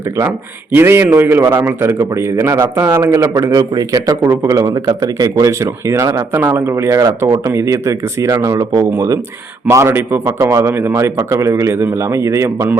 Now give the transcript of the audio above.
எடுத்துக்கலாம். இதய நோய்கள் வராமல் தடுக்கப்படுகிறது. ஏன்னா ரத்த நாளங்களில் படிந்திருக்கக்கூடிய கெட்ட கொழுப்புகளை வந்து கத்தரிக்காய் குறைச்சிடும். இதனால் ரத்த நாளங்கள் வழியாக ரத்த ஓட்டம் இதயத்திற்கு சீரான அளவில் போகும்போது மாரடைப்பு, பக்கவாதம் இந்த மாதிரி பக்க விளைவுகள் எதுவும் இல்லாமல் இதயம்.